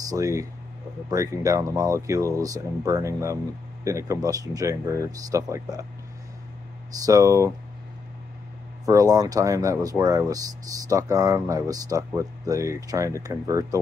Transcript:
Breaking down the molecules and burning them in a combustion chamber, stuff like that. So for a long time, that was where I was stuck on. I was stuck with the trying to convert the